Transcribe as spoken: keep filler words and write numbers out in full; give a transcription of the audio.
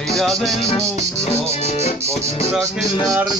Del mundo con su traje largo.